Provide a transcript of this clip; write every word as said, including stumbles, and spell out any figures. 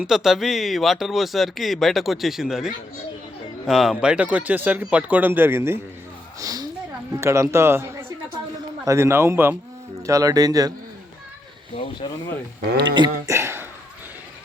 అంతా తవ్వి వాటర్ పోసేసరికి బయటకు వచ్చేసింది అది. ఆ, బయటకు వచ్చేసరికి పట్టుకోవడం జరిగింది. ఇక్కడంతా అది నవంబం, చాలా డేంజర్.